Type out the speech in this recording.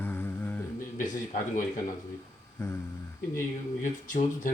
메시지 받은 거니까 나도 이거. 근데 이거 지워도 되는.